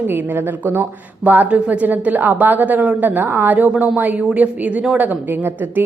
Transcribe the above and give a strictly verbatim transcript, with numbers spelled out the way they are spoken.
നിലനിൽക്കുന്നു. വാർഡ് വിഭജനത്തിൽ അപാകതകളുണ്ടെന്ന് ആരോപണവുമായി U D F ഇതിനോടകം രംഗത്തെത്തി.